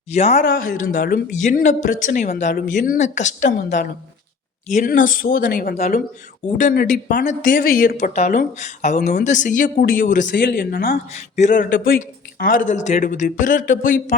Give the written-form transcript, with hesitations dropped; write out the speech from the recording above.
யாராக இருந்தாலும், என்ன பிரச்சனை வந்தாலும், என்ன கஷ்டம் வந்தாலும், என்ன சோதனை வந்தாலும், உடனடி பண தேவை ஏற்பட்டாலும் அவங்க வந்து செய்யக்கூடிய ஒரு செயல் என்னன்னா, பிறர்கிட்ட போய் ஆறுதல் தேடுவது, பிறர்கிட்ட போய்.